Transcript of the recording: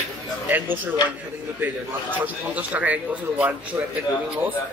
এক বছরের ওয়ারেন্টির সাথে কিন্তু পেয়ে যাবেন। মাত্র 650 টাকা এক বছরের ওয়ারেন্টি সহ একটা গেমিং মাউস।